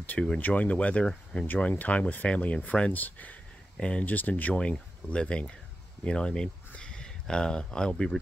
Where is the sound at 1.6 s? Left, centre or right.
Left.